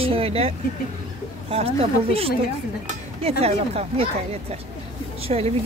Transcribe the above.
Şöyle parkta buluştuk. Yeter bakalım, yeter yeter. Şöyle bir.